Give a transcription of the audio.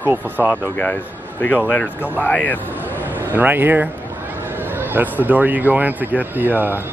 Cool facade though, guys. Big old letters, Goliath. And right here, that's the door you go in to get the